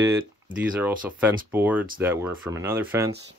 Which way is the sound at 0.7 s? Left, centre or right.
Centre.